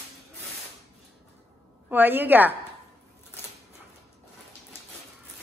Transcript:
What you got?